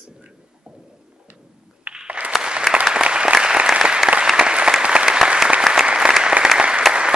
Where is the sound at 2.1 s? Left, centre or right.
Right.